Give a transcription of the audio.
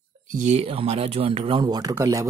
ये हमारा जो अंडरग्राउंड वाटर का लेवल।